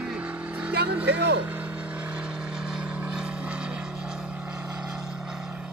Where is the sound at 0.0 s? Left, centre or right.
Centre.